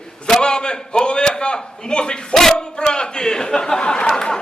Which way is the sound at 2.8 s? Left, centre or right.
Left.